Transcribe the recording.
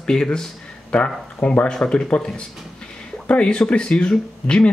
Perdas, tá? Com baixo fator de potência. Para isso eu preciso